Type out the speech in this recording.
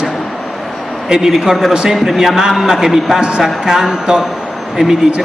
E mi ricorderò sempre mia mamma che mi passa accanto e mi dice: